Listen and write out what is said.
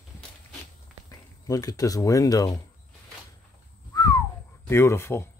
Look at this window. Beautiful.